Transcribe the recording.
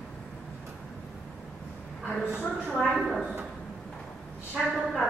A los 8 años ya tocaba.